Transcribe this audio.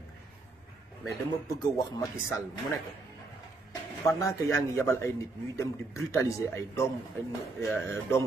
Mais dama bëgg a wax Macky Sall mu ne ko pendant que yaa ngi yebal ay nit ñuy dem di brutaliser ay doomu.